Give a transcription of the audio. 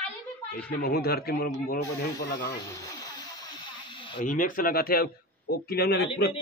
इसने महू धर के मोरो बधे ऊपर लगाओ। हिमेक्स लगाथे, वो किलो ना पूरा।